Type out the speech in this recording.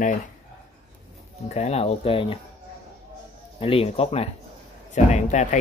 Đây khá là ok nha. Nó liền cái cốt này. Sau này chúng ta thay.